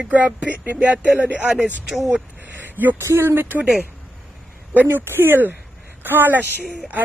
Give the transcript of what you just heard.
Grand pitney, me I tell you the honest truth. You kill me today. When you kill Carla Shea.